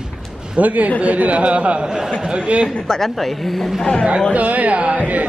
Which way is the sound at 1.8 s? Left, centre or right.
Right.